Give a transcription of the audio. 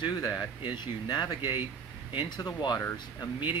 Do that is you navigate into the waters immediately.